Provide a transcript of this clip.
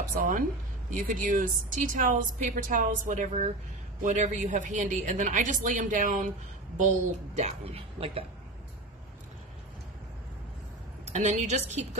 On. You could use tea towels, paper towels, whatever you have handy. And then I just lay them down, bowl down, like that. And then you just keep